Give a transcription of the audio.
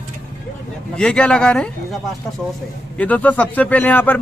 ये क्या लगा रहे हैं? Pizza pasta sauce है। ये दोस्तों सबसे पहले यहाँ पर।